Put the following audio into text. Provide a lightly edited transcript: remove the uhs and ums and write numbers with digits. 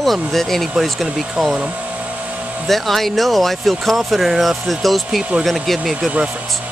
Them that anybody's going to be calling them, that I know, I feel confident enough that those people are going to give me a good reference.